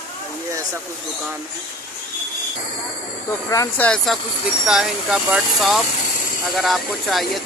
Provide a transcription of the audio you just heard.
ये ऐसा कुछ दुकान है। तो फ्रेंड्स ऐसा कुछ दिखता है इनका बर्ड शॉप। अगर आपको चाहिए।